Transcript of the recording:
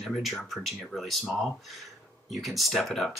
image or I'm printing it really small, you can step it up.